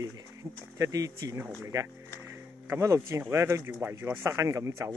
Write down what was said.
一啲戰壕嚟嘅。咁一路戰壕咧都要圍住個山咁走。